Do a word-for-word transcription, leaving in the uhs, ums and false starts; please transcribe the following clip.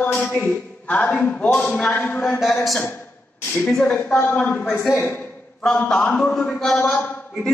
Quantity having both magnitude and direction. It is a vector quantity. If I say from Tandur to Vikarabad, it is.